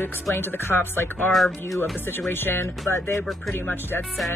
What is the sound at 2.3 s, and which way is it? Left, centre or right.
Speech, left.